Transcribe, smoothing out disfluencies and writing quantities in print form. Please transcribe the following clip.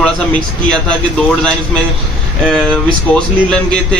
थोड़ा सा मिक्स किया था कि दो डिज़ाइन उसमें विस्कोस लीलन के थे।